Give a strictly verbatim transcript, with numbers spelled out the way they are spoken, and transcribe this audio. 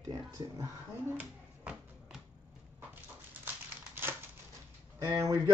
Danton Heinen. And we've got